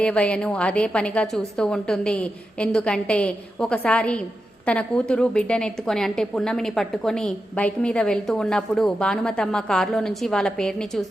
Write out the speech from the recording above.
దేవయ్యను అదే పనిగా చూస్తూ ఉంటుంది. ఎందుకంటే ఒకసారి తన కూతురు బిడ్డనెత్తుకొని అంటే పున్నమిని పట్టుకొని బైక్ మీద వెళ్తూ ఉన్నప్పుడు భానుమతమ్మ కారులో నుంచి వాళ్ళ పేరుని చూస్తూ.